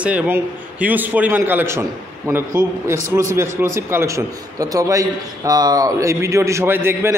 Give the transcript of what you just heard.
এবং হিউজ পরিমাণ কালেকশন, মানে খুব exclusive exclusive collection. তো সবাই এই ভিডিওটি সবাই দেখবেন।